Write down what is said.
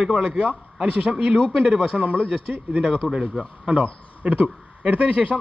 വളയ്ക്കുക. അതിനുശേഷം ഈ ലൂപ്പിന്റെ ഒരു വശം നമ്മൾ ജസ്റ്റ് ഇതിന്റെ അകത്തൂടെ എടുക്കുക. കണ്ടോ, എടുത്തു. എടുത്തതിന് ശേഷം